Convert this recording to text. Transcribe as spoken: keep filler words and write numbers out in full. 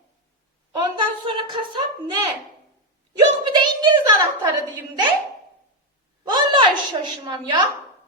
Ondan sonra kasap ne? Yok bir de İngiliz anahtarı diyeyim de. Vallahi şaşırmam ya.